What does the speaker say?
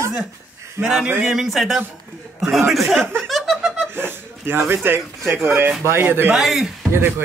मेरा new gaming setup. यहाँ पे चेक हो रहा है भाई, ये देखो भाई, ये देखो।